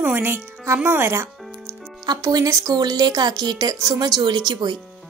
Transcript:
മോനെ, അമ്മ വരാം. അപ്പുവിനെ സ്കൂളിലേക്കാക്കിയിട്ട് സുമ ജോലിക്ക് പോയി.